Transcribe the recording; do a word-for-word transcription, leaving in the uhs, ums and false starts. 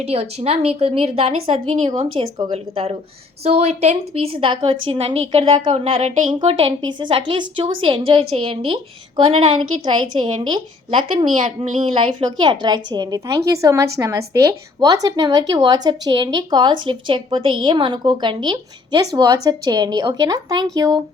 వచ్చినా మీకు మీరు దాన్ని సద్వినియోగం చేసుకోగలుగుతారు. So tenth piece దాకా వచ్చిందండి. ఇక్కడ దాకా ఉన్నారంటే ఇంకో ten pieces at least చూసి ఎంజాయ్ చేయండి, కొనడానికి ట్రై చేయండి, లక్ మీ మీ లైఫ్లోకి అట్రాక్ట్ చేయండి. Thank you so much. నమస్తే. వాట్సాప్ నెంబర్కి వాట్సాప్ చేయండి. కాల్స్ లిఫ్ట్ చేయకపోతే ఏం అనుకోకండి, జస్ట్ వాట్సాప్ చేయండి, ఓకేనా? Thank you.